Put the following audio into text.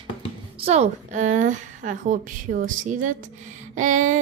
So, I hope you see that.